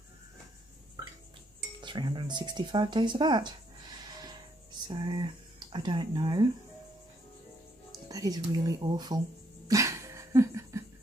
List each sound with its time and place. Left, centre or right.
1.8 s speech: centre
8.1 s speech: centre
9.7 s a sound: centre